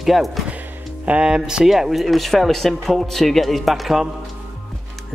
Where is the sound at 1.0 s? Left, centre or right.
Right.